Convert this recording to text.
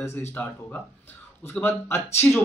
से स्टार्ट होगा। उसके बाद अच्छी जो।